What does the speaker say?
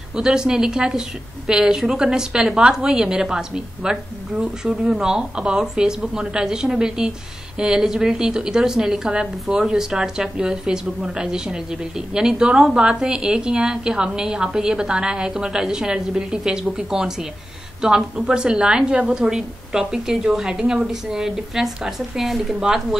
उधर उसने लिखा है कि शुरू करने से पहले, बात वही है मेरे पास भी, what should you know about Facebook monetization ability eligibility। तो इधर उसने लिखा हुआ है before you start check your Facebook monetization eligibility, यानी दोनों बातें एक ही हैं कि हमने यहाँ पे ये बताना है कि मोनेटाइजेशन एलिजिबिलिटी फेसबुक की कौन सी है। तो हम ऊपर से लाइन जो है वो थोड़ी टॉपिक के जो हेडिंग है वो डिफरेंस कर सकते हैं, लेकिन बात वो।